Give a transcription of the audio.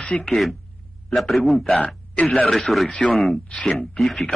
Así que la pregunta, ¿es la resurrección científica?